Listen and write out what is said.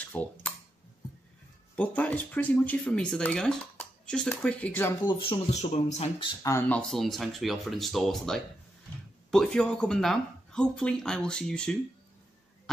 For. But that is pretty much it from me today, guys. Just a quick example of some of the subohm tanks and mouth-to-lung tanks we offer in store today. But if you are coming down, hopefully I will see you soon.